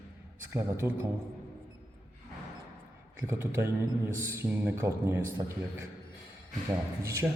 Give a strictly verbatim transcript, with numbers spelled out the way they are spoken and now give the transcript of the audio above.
Z klawiaturką. Tylko tutaj jest inny kod, nie jest taki jak ja. Widzicie?